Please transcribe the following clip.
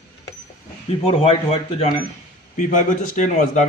P4 white, white তো জানেন। P5 হচ্ছে স্টেন ওয়াশ।